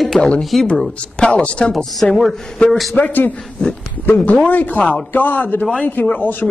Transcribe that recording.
In Hebrew, it's palace, temple, it's the same word. They were expecting the glory cloud, God, the divine King, would also